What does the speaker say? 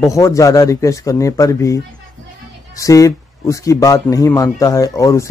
बहुत ज़्यादा रिक्वेस्ट करने पर भी सेब उसकी बात नहीं मानता है और उसे।